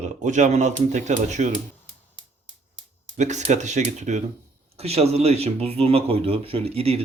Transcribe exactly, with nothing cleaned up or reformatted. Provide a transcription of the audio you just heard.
Ocağımın altını tekrar açıyorum. Ve kısık ateşe getiriyorum. Kış hazırlığı için buzluğuma koyduğum şöyle iri iri